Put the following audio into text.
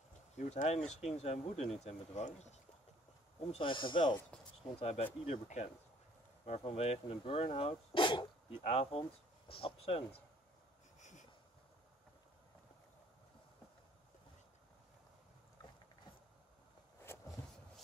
Hield hij misschien zijn woede niet in bedwang? Om zijn geweld stond hij bij ieder bekend, maar vanwege een burn-out die avond absent.